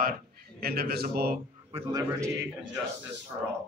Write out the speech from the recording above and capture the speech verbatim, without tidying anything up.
Indivisible, with liberty and justice for all.